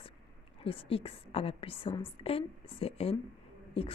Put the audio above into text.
حيت x à la puissance n, c'est n. X.